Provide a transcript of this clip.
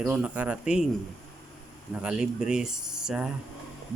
Pero nakarating, nakalibre sa.